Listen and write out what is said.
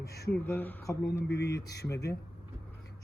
Şurada kablonun biri yetişmedi.